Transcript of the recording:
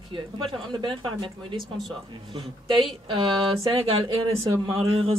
Yooyu ba pare tam am na beneen paramètre, mooy les sponsors. Tey Sénégal RSE malheureusement.